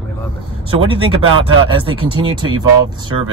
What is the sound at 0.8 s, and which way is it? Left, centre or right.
Speech, centre.